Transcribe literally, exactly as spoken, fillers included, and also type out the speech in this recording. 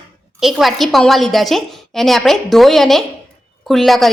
એક વાટકી પૌવા લીધા છે, એને આપણે ધોઈ અને ખુલ્લા કરી.